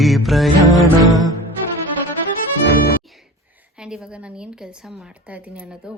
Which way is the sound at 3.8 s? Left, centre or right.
Centre.